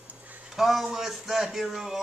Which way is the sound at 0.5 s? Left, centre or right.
Centre.